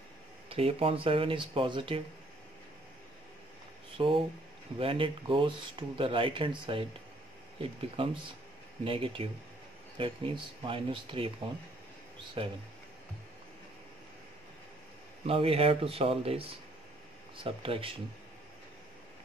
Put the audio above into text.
3 upon 7 is positive, so when it goes to the right hand side it becomes negative, that means minus 3 upon 7. Now we have to solve this subtraction.